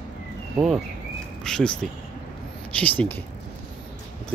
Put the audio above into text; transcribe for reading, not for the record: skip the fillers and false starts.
О, пушистый. Чистенький.